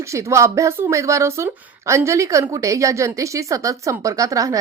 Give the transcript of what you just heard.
शिक्षित व अभ्यासू उमेदवार असून अंजली कनकुटे या जनतेशी सतत संपर्कात राहणार.